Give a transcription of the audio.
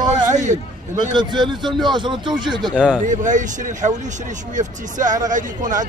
ما كتسالي حتى 110 انت وجهدك. اللي بغى يشري الحولي يشري شوية في اتساع، راه غادي يكون عند.